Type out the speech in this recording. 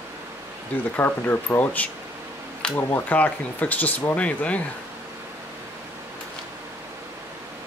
Do the carpenter approach. A little more caulking will fix just about anything.